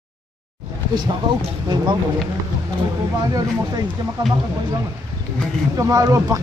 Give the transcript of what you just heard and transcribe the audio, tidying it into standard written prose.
Ka malo.